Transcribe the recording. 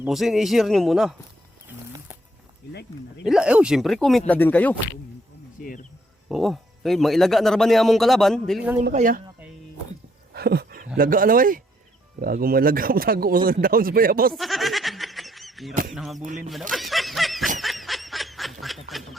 Busin, i-share nyo muna. I-like nyo na rin. Ila, eh, oh, siyempre comment na din kayo. Comment, share. Oo. Kay mailaga na ra ba niya among kalaban? Dili na ni makaya. Kay Laga na way. Gago malaga mo tago mo sa down sa bayabas. Hirap na mabulin ba daw?